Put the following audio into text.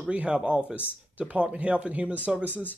Rehab Office, Department of Health and Human Services.